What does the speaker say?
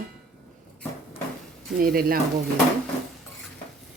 ನೀರೆಲ್ಲ ಆಗೋಗಿದೆ.